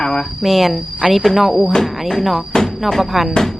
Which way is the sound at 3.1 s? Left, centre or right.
Centre.